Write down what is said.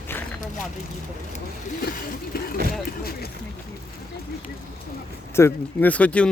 Громади їде. Для захисників. Це не схотів.